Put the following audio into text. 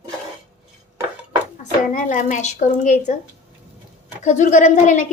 असं आहे ना, याला मॅश करून घ्यायचं. खजूर गरम झाले ना की.